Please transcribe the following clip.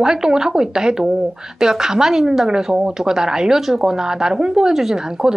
활동을 하고 있다 해도 내가 가만히 있는다 그래서 누가 나를 알려주거나 나를 홍보해주진 않거든요.